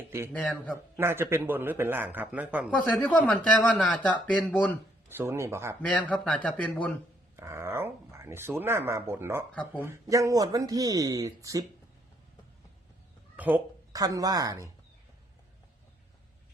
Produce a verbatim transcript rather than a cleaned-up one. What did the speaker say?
ติ แมนครับ น่าจะเป็นบนหรือเป็นล่างครับในความ พ่อเสริฐมีความมั่นใจว่าน่าจะเป็นบน ศูนย์นี่บ่ครับ แมนครับน่าจะเป็นบน อ้าวบาทนี่ศูนย์หน้ามาบนเนาะ ครับผม ยังงวดวันที่สิบหกธันวานี่